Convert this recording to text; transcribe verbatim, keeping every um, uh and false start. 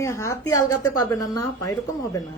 হাতই আলগাতে পারবে না, না পা এরকম হবে না।